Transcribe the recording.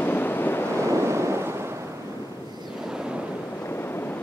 (no speech)